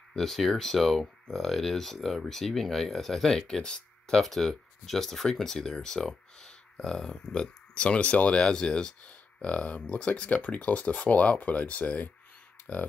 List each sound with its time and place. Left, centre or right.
0.1 s speech: centre; by 12.8 s left